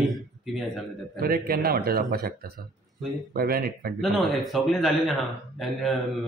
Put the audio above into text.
थिवी आसा. तर एक केन्ना म्हणटा जावपाक शकता sir? By when it might? No, सगळें जालेलें आहा. आनी.